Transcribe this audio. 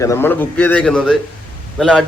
നമ്മൾ ബുക്ക് ചെയ്തേക്കുന്നത് നല്ല.